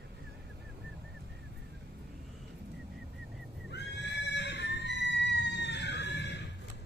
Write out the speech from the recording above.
(no speech)